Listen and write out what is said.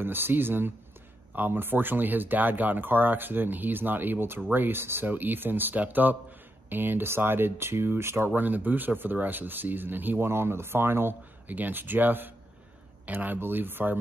In the season. Unfortunately, his dad got in a car accident and he's not able to race, so Ethan stepped up and decided to start running the Busa for the rest of the season. And he went on to the final against Jeff, and I believe, if I